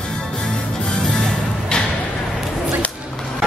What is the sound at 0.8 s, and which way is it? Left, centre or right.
Music, centre.